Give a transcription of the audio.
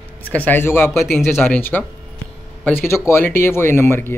इसका साइज़ होगा आपका 3 से 4 इंच का, पर इसकी जो क्वालिटी है वो ए नंबर की है।